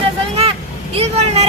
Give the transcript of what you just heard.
சொல்லுங்க. இது போல நிறைய.